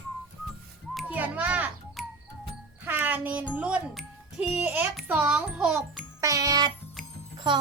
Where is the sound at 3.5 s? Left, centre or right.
Centre.